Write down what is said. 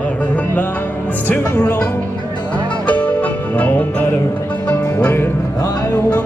Lands to roam, no matter where I.